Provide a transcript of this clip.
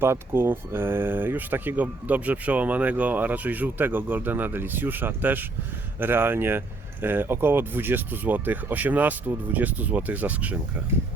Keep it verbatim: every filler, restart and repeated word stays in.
Przypadku e, już takiego dobrze przełamanego, a raczej żółtego Goldena Deliciousa też realnie e, około dwudziestu złotych, osiemnastu do dwudziestu złotych za skrzynkę.